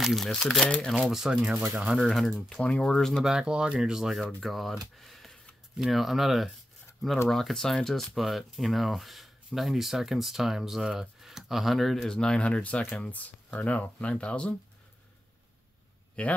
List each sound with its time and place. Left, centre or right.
0.0 s speech: centre
1.1 s speech: centre
2.0 s speech: centre
2.6 s speech: left
3.3 s speech: centre; by 14.5 s left
16.2 s speech: left